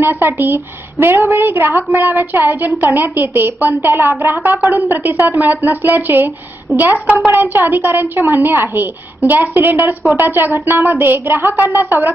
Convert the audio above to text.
करण्यासाठी वेळोवेळी ग्राहक मेळाव्याचे आयोजन करण्यात येते, पण त्याला ग्राहकाकडून प्रतिसाद मिळत नसल्याचे गॅस कंपन्यांच्या अधिकाऱ्यांचे म्हणणे आहे. गॅस सिलेंडर स्फोटाच्या घटनामध्ये ग्राहकांना संरक्षण.